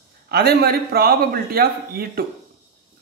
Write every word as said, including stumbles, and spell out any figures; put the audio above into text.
அதே மாதிரி probability of E two.